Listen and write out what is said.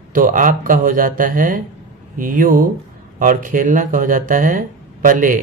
तो आपका हो जाता है यू और खेलना का हो जाता है प्ले।